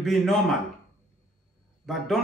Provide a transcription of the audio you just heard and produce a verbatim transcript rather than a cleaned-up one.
Be normal. But don't.